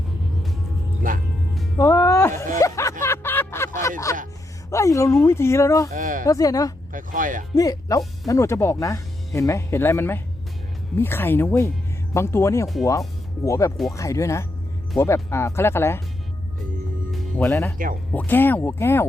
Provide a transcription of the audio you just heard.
น่ะ เฮ้ย ค่อยๆเนี่ย เฮ้ยเรารู้วิธีแล้วเนาะ เออ แล้วเสียนะ ค่อยๆอ่ะ นี่แล้วนันหนวดจะบอกนะ เห็นไหมเห็นอะไรมันไหมมีไข่นะเว้ยบางตัวเนี่ยหัวแบบหัวไข่ด้วยนะ หัวแบบเขาเรียกอะไรหัวอะไรนะ แก้ว หัวแก้วหัวแก้ว